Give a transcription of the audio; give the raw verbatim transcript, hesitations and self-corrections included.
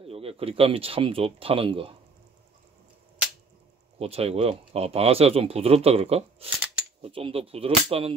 요게 그립감이 참 좋다는 거. 그 차이고요. 아, 방아쇠가 좀 부드럽다 그럴까? 좀 더 부드럽다는.